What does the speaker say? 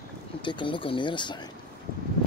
Take a look on the other side.